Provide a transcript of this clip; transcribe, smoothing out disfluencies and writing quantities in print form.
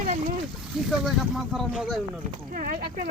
কিসের জায়গা মাছ ধরার মজাই অন্যরকম।